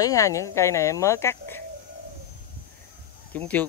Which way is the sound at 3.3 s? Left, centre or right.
Centre.